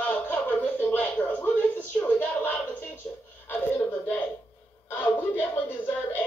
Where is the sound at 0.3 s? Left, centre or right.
Left.